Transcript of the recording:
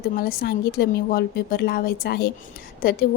तुम्हाला सांगितलं मी वॉलपेपर लावायचं आहे, तर ते.